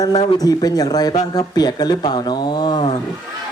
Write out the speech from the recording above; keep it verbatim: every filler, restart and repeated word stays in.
หน้าเวทีเป็นอย่างไรบ้างครับ เปียกกันหรือเปล่าเนาะ?